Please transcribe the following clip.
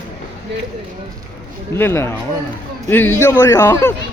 இல்லை இல்லை, அவ்வளோதான். இதே மாதிரியா?